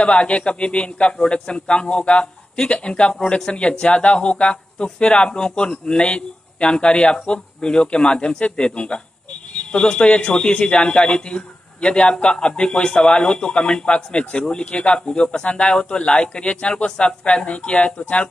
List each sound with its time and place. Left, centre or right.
0.0 s speech: left
15.0 s speech: centre